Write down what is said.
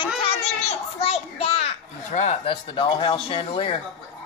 I'm telling it's like that. That's right. That's the dollhouse chandelier.